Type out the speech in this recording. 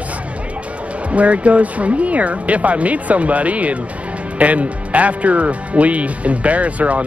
Where it goes from here. If I meet somebody and after we embarrass her on